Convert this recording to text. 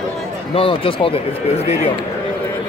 No, just hold it. It's video.